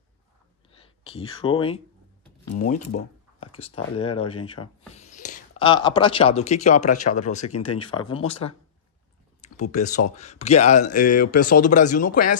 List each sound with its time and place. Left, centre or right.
0.7 s speech: centre
9.6 s speech: left